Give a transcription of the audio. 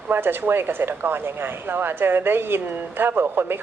ว่าจะช่วยเกษตรกรยังไง เราอาจจะได้ยินถ้าเผื่อคนไม่